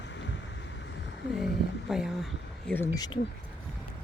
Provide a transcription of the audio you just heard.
Bayağı yürümüştüm.